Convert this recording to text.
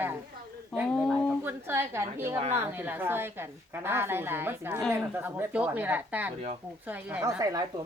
อ๋อ คุณซอยกันพี่กับน้องนี่ล่ะซอยกัน คณะ ปลาหลายๆ มันสิมีแรง เอาบกจกนี่ล่ะต้านปลูกซอยเอื้อย เขาใส่หลายตัว